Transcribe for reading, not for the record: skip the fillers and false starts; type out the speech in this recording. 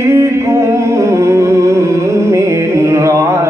من.